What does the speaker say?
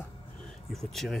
Il faut tirer.